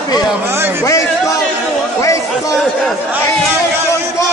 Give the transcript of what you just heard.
Questo è il nostro.